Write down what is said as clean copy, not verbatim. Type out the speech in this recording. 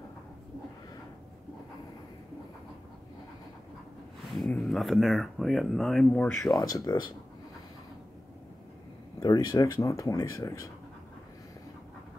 Nothing there. We got 9 more shots at this. 36, not 26.